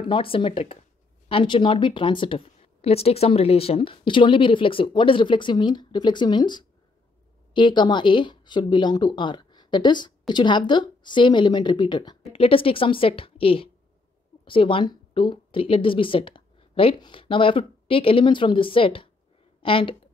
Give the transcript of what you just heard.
Not symmetric, and it should not be transitive. Let's take some relation. It should only be reflexive. What does reflexive mean? Reflexive means A comma A should belong to R. That is, it should have the same element repeated. Let us take some set A. Say 1, 2, 3. Let this be set, right? Now I have to take elements from this set and